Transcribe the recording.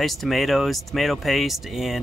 Diced tomatoes, tomato paste, and